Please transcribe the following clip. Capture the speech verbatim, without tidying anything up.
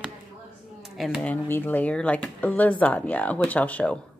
And then we layer like lasagna, which I'll show